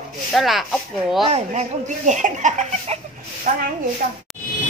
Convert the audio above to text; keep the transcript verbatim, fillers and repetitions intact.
Đó là ốc ngựa. Ơi, mang con chiếc dép. Con ăn gì con?